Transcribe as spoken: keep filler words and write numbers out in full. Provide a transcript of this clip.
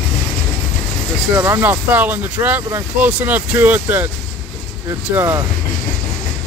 Like I said, I'm not fouling the trap, but I'm close enough to it that it uh,